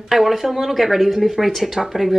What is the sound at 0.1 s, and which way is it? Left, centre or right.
A woman's voice, centre.